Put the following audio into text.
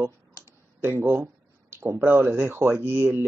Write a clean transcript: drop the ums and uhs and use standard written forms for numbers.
Tengo comprado, les dejo allí el